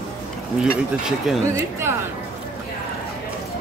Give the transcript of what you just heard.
You eat the chicken. You eat that.